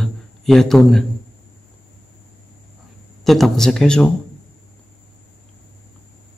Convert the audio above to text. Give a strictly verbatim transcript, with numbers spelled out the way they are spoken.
i a tool nè. Tiếp tục mình sẽ kéo xuống.